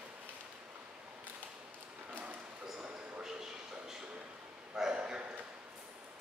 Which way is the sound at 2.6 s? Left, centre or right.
Centre.